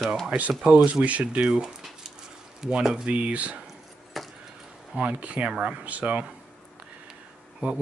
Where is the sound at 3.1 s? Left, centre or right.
Right.